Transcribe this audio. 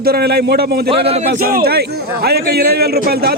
దూరం మూడో బహుమతి 20,000 రూపాయలు సాధించాయి. ఆ యొక్క 20,000 రూపాయలు.